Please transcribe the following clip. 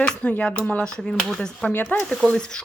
Чесно, я думала, що він буде. Пам'ятаєте, колись в